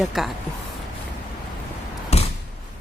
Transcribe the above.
ยากาศ